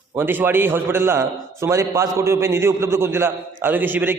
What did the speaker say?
वंदेशवाडी हॉस्पिटलला सुमारे 5 कोटी रुपये निधी उपलब्ध करून दिला. आरोग्य शिबिरे.